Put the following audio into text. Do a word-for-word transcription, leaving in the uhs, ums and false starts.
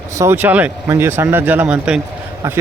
शौचालय म्हणजे संडास ज्याला म्हणता येईल असे.